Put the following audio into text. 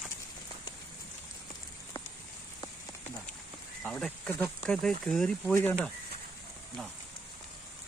അവിടെയൊക്കെ ഇതൊക്കെ ഇത് കേറിപ്പോയി കണ്ടോ.